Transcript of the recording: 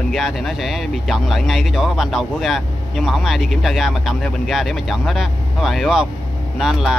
Bình ga thì nó sẽ bị chặn lại ngay cái chỗ ban đầu của ga, nhưng mà không ai đi kiểm tra ga mà cầm theo bình ga để mà chặn hết á, các bạn hiểu không? Nên là.